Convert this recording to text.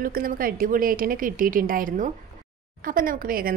Look നമുക്ക് അടിപൊളിയായിട്ട് തന്നെ കിട്ടിയിട്ടുണ്ടായിരുന്നു. അപ്പം നമുക്ക് വേഗം